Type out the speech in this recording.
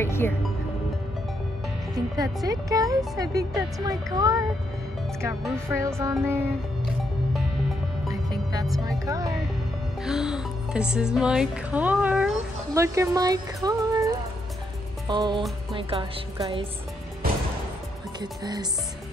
Right here. I think that's it, guys. I think that's my car. It's got roof rails on there. I think that's my car. This is my car. Look at my car. Oh my gosh, you guys. Look at this.